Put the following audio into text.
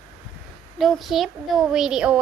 ดูคลิปดูวิดีโอ